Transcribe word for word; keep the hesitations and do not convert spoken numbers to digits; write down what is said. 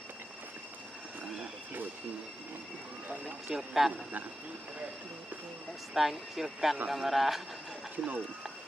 Silakan. Style silakan kamera. Chino.